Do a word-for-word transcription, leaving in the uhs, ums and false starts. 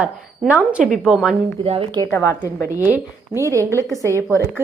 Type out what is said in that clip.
நாம் ஜெபிப்போம். அன்பின் பிதாவை, கேட்ட வார்த்தையின்படியே நீர் எங்களுக்கு செய்ய போற.